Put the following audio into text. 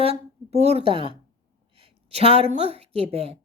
Burada çarmıh gibi.